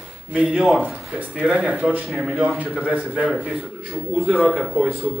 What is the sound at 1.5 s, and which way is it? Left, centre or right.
Speech, right.